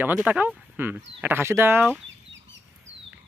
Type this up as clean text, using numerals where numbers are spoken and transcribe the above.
আমাদের তাকাও। একটা হাসি দাও।